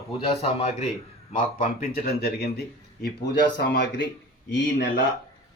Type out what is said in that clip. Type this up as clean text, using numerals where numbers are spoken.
పూజా సామాగ్రి మాకు పంపించడం జరిగింది. ఈ పూజా సామాగ్రి ఈ నెల